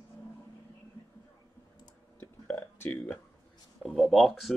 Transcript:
Take it back to the boxes.